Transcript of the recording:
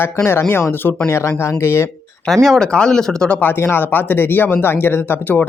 டக்குன்னு ரம்யா வந்து ஷூட் பண்ணிடுறாங்க. அங்கேயே ரம்யாவோட காலில் சுட்டத்தோட பார்த்தீங்கன்னா அதை பார்த்துட்டு ரியா வந்து அங்கேருந்து தப்பிச்சு.